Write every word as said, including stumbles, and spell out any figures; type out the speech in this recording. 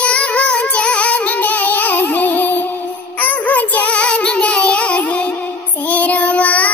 आहो जाग गया है, आहो जाग गया है। शेरवा।